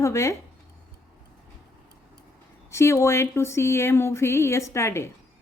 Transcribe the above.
হবে, She went to see a movie yesterday.